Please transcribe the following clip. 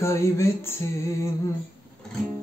Kaybettin.